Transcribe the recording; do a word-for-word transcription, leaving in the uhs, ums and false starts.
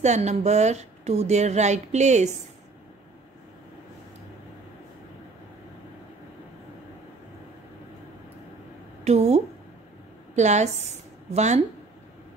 The number to their right place. two plus one.